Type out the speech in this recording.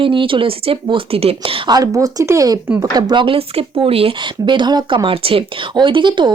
নিয়ে চলে এসেছে বস্তিতে, আর বস্তিতে একটা ব্রকলেসকে পড়িয়ে বেধড়ক্কা মারছে। ওইদিকে তো।